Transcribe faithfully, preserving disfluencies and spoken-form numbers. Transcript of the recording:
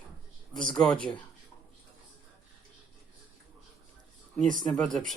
W zgodzie. Nic nie będę.